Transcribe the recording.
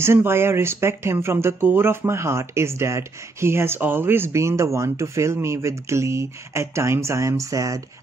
Reason why I respect him from the core of my heart is that he has always been the one to fill me with glee at times I am sad.